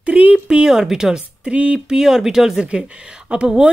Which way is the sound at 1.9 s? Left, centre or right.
Centre.